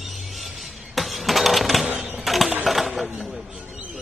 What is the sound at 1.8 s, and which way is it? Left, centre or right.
Typewriter, right.